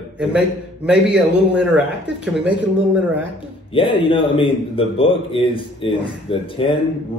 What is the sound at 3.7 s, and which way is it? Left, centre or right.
A man's voice, centre.